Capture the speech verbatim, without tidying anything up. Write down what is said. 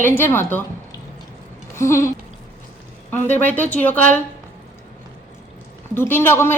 চ্যালেঞ্জের মতো। আমাদের বাড়িতেও চিরকাল দু তিন রকমের।